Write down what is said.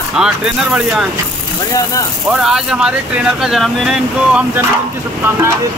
हाँ ट्रेनर बढ़िया है, बढ़िया है ना। और आज हमारे ट्रेनर का जन्मदिन है, इनको हम जन्मदिन की शुभकामनाएं।